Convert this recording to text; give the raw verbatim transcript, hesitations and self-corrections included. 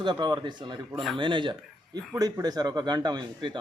ప్రవర్తిస్తున్నారు ఇప్పుడు నా మేనేజర్. ఇప్పుడు ఇప్పుడే సార్, ఒక గంట క్రితం.